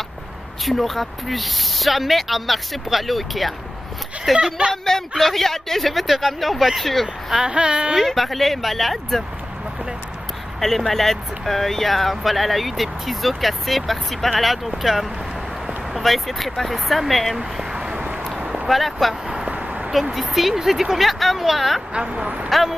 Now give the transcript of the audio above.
Tu n'auras plus jamais à marcher pour aller au Ikea. Je te dis moi-même, Gloria, je vais te ramener en voiture. Oui. Marley est malade. Marley, elle est malade. Voilà, elle a eu des petits os cassés par-ci par-là. Donc, on va essayer de réparer ça, mais voilà quoi. Donc d'ici, j'ai dit combien? Un mois, hein? Un mois. Un mois.